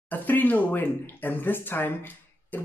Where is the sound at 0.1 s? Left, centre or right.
Left.